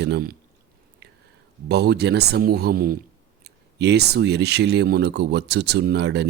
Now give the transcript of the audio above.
బహుజనసమూహము యేసు యెరూషలేమునకు వచ్చుచున్నాడని.